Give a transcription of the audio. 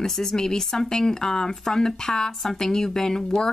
This is maybe something from the past, something you've been working.